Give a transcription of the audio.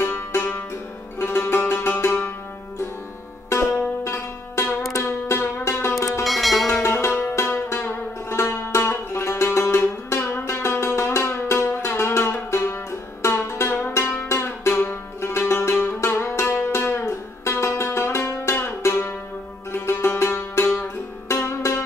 (no speech)